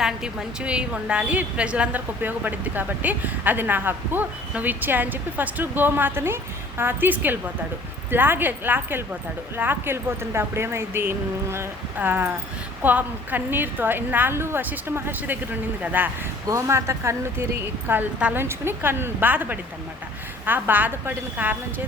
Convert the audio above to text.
ఇలాంటివి మంచివి ఉండాలి, ప్రజలందరికీ ఉపయోగపడిద్ది కాబట్టి అది నా హక్కు, నువ్వు ఇచ్చే అని చెప్పి ఫస్ట్ గోమాతని తీసుకెళ్ళిపోతాడు, లాక్కెళ్ళిపోతాడు. లాక్కెళ్ళిపోతుంటే అప్పుడు ఏమైంది, కోపం కన్నీరుతో ఇన్నాళ్ళు వశిష్ఠ మహర్షి దగ్గర ఉండింది కదా గోమాత, కన్ను తిరిగి తలంచుకుని కన్ను బాధపడిద్ది అనమాట. ఆ బాధపడిన కారణం చేత.